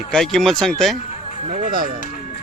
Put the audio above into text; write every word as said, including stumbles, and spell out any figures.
काय किंमत सांगताय? नव्वद हजार.